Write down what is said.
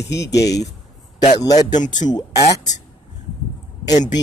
He gave that led them to act and be